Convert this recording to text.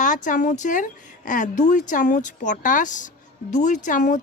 চা চামচের 2 চামচ পটাশ, 2 চামচ।